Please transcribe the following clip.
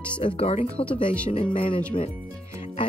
Of garden cultivation and management. At